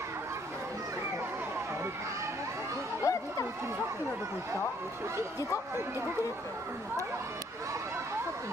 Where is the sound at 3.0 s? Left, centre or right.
Left.